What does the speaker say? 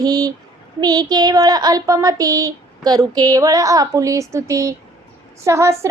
मी केवळ अल्पमती, करू केवळ आपुली स्तुती. सहस्र.